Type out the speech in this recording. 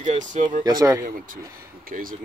You got a silver? Yes, sir. I had one too. Okay, is it?